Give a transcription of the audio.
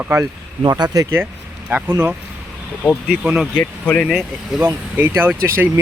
সকাল 9টা থেকে এখনও অবধি কোনো গেট খোলেনি। এবং এইটা হচ্ছে সেই।